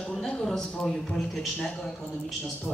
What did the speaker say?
Szczególnego rozwoju politycznego, ekonomiczno-społecznego.